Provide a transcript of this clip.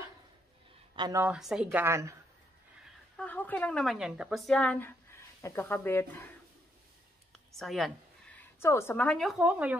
Ano, sa higaan. Ah, okay lang naman yan. Tapos yan, nagkakabit. So, ayan. So, samahan niyo ako ngayong